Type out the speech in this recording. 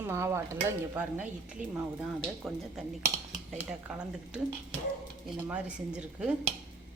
மாவாட்டெல்லாம் இங்கே பாருங்கள், இட்லி மாவு தான். அதை கொஞ்சம் தண்ணி லைட்டாக கலந்துக்கிட்டு இந்த மாதிரி செஞ்சுருக்கு.